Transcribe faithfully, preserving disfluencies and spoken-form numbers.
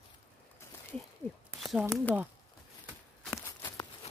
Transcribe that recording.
สองดอก